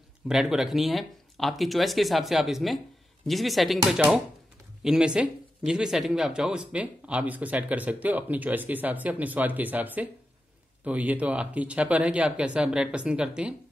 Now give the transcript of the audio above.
Bread को रखनी है। आपकी चॉइस के हिसाब से आप इसमें जिस भी सेटिंग पे चाहो, इनमें से जिस भी सेटिंग पे आप चाहो उसमें आप इसको सेट कर सकते हो अपनी चॉइस के हिसाब से, अपने स्वाद के हिसाब से। तो ये तो आपकी इच्छा पर है कि आप कैसा ब्रेड पसंद करते हैं।